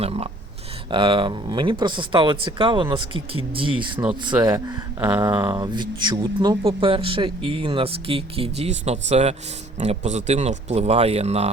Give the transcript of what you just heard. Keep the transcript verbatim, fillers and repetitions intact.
Нема. Е, Мені просто стало цікаво, наскільки дійсно це е, відчутно, по-перше, і наскільки дійсно це позитивно впливає на.